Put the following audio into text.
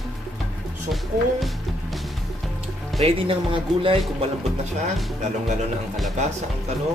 So kung ready ng mga gulay, kung malambot na siya, lalong-lalo na ang kalabasa, ang talong,